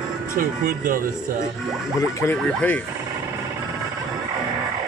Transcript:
£2 though this time. But can it repeat?